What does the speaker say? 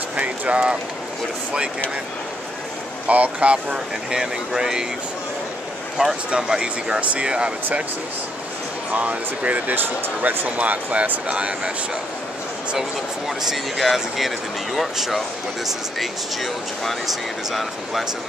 Paint job with a flake in it, all copper and hand engraved parts done by Easy Garcia out of Texas. It's a great addition to the Retromod class at the IMS show. So we look forward to seeing you guys again at the New York show. But this is H. Gio Giovanni, senior designer from Blacksmith.